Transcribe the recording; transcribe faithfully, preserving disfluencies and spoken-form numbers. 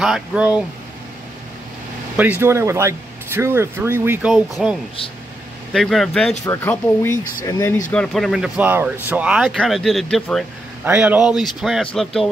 Pot grow, but he's doing it with like two or three week old clones. They're gonna veg for a couple weeks and then he's gonna put them into flowers. So I kind of did it different. I had all these plants left over.